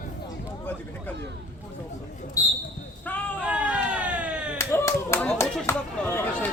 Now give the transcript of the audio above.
가지고 헷갈려요. 아, 5초 지났구나.